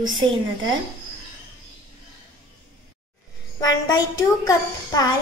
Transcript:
Use ചെയ്യുന്നത്. 1/2 cup പാൽ.